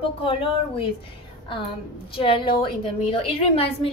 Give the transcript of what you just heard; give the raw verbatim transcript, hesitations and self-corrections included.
Color with um, yellow in the middle. It reminds me.